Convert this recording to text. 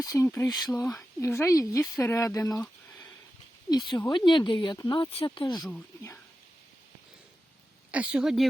Осінь прийшла і вже її середина. І сьогодні 19 жовтня. А сьогодні